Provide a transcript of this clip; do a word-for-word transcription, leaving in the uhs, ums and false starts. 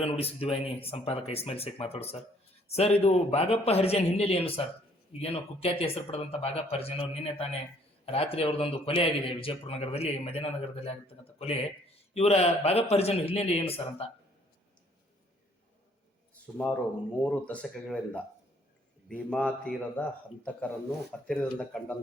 ನುಡಿ ಸುದ್ದಿವಾಹಿನಿ ಸಂಪಾದಕ ಇಸ್ಮಾಯಿಲ್ ಶೇಖ್ ಮಾತಾಡೋದು ಸರ್. ಸರ್, ಇದು ಬಾಗಪ್ಪ ಹರಿಜನ್ ಹಿನ್ನೆಲೆ ಏನು ಸರ್? ಈಗೇನು ಕುಖ್ಯಾತಿ ಹೆಸರು ಪಡೆದಂಥ ಬಾಗಪ್ಪ ಹರಿಜನ್ ಅವರು ನಿನ್ನೆ ತಾನೇ ರಾತ್ರಿ ಅವ್ರದ್ದೊಂದು ಕೊಲೆ ಆಗಿದೆ ವಿಜಯಪುರ ನಗರದಲ್ಲಿ, ಮದೀನಾ ನಗರದಲ್ಲಿ ಆಗಿರ್ತಕ್ಕಂಥ ಕೊಲೆ. ಇವರ ಬಾಗಪ್ಪ ಹರಿಜನ್ ಹಿನ್ನೆಲೆ ಏನು ಸರ್ ಅಂತ? ಸುಮಾರು ಮೂರು ದಶಕಗಳಿಂದ ಭೀಮಾ ತೀರದ ಹಂತಕರನ್ನು ಹತ್ತಿರದಿಂದ ಕಂಡಂಥ.